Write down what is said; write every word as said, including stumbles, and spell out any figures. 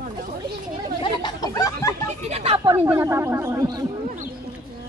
Hindi natapon, hindi natapon. Sorry.